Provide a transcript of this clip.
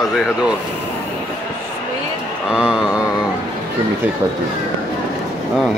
زي هدول. Give me take like this.